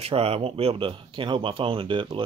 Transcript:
Try. I won't be able to, can't hold my phone and do it, but let's.